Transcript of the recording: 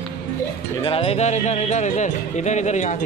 इधर आ, इधर इधर इधर इधर इधर इधर, यहाँ से।